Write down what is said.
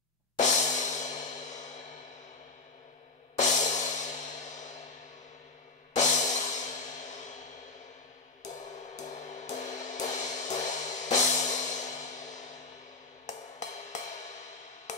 (no speech)